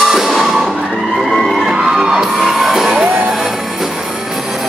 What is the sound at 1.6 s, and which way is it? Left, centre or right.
Crowd, right.